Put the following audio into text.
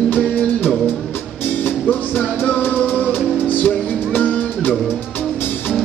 Velo, gózalo, suénalo.